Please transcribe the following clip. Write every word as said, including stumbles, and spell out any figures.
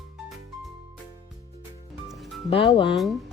bawang,